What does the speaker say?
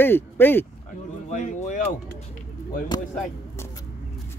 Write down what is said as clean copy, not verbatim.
2 2 វៃមួយអូវៃមួយសាច់។